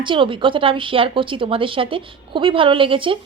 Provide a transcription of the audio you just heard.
লাঞ্চের অভিজ্ঞতাটা আমি শেয়ার করছি তোমাদের সাথে, খুবই ভালো লেগেছে।